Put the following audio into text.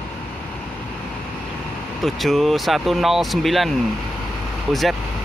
7109 UZ.